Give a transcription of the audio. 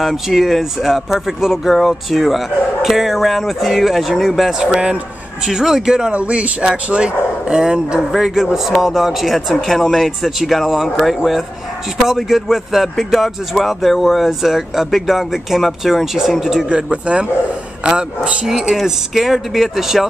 She is a perfect little girl to carry around with you as your new best friend. She's really good on a leash, actually, and very good with small dogs. She had some kennel mates that she got along great with. She's probably good with big dogs as well. There was a big dog that came up to her and she seemed to do good with them. She is scared to be at the shelter.